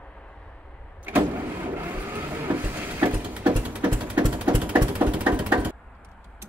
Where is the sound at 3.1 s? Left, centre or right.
Right.